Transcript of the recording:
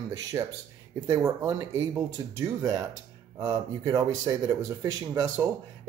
The ships. If they were unable to do that, you could always say that it was a fishing vessel.